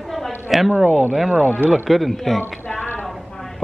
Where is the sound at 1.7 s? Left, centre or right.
Centre.